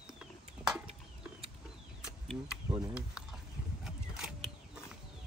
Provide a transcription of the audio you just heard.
Ừ, này.